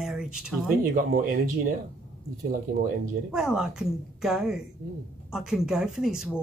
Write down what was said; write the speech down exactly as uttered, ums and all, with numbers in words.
Each time. You think you've got more energy now? You feel like you're more energetic? Well, I can go. Mm. I can go for these walks.